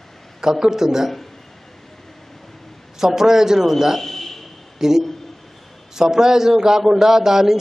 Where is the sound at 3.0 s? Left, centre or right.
Centre.